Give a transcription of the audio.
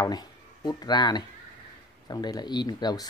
Này, út ra này, xong đây là in đầu.